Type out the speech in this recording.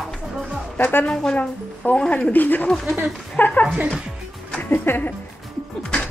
Tatanong ko lang. Oo nga, no, dito ko.